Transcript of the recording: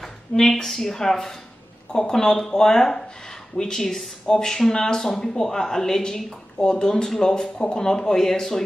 Next, you have coconut oil, which is optional. Some people are allergic or don't love coconut oil, so